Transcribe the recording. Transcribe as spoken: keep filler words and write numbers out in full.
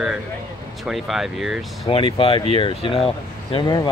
twenty-five years. twenty-five years, you know. You remember.